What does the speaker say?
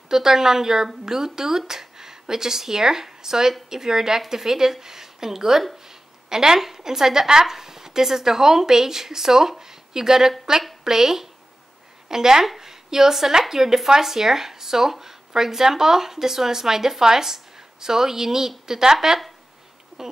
To turn on your Bluetooth, which is here. So if you're deactivated, then good. And then inside the app, this is the home page. So you gotta click play, and then you'll select your device here. So for example, this one is my device. So you need to tap it.